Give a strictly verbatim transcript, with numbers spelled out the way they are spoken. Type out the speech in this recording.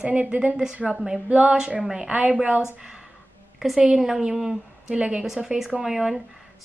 And it didn't disrupt my blush or my eyebrows. Kasi yun lang yung nilagay ko sa face ko ngayon.